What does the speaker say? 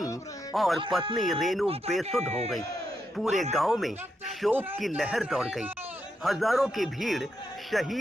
और पत्नी रेनू बेसुध हो गई। पूरे गांव में शोक की लहर दौड़ गई। हजारों की भीड़ शहीद।